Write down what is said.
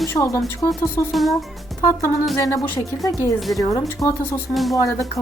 Olduğum çikolata sosumu tatlımın üzerine bu şekilde gezdiriyorum. Çikolata sosumun bu arada